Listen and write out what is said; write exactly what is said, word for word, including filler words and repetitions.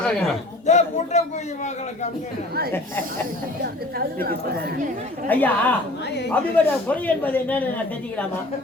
ஐயா, அப்படிப்பட்ட குறை என்பது என்னன்னு நான் தெரிஞ்சுக்கலாமா?